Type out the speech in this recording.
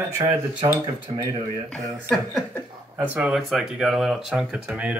I haven't tried the chunk of tomato yet though, so that's what it looks like. You got a little chunk of tomato.